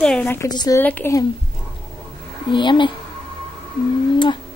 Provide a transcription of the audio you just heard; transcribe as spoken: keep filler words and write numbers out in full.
There, and I could just look at him. Yummy. Mwah.